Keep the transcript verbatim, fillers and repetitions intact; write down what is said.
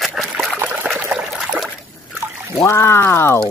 Wow.